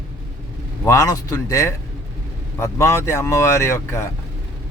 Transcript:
వానొస్తుంటే పద్మావతి అమ్మవారి యొక్క.